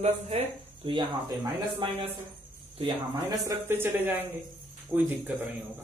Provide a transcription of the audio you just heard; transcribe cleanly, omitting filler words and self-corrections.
Plus है तो यहाँ पे माइनस माइनस है, तो यहाँ माइनस रखते चले जाएंगे, कोई दिक्कत नहीं होगा।